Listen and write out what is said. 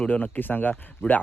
Video नक्की सांगा. Video.